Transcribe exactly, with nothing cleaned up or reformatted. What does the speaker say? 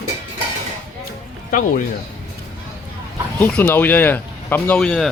딱 어울리네. 국수 나오기 전에, 밥 나오기 전에.